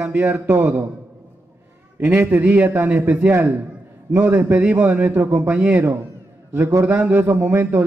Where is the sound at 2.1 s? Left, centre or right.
Right.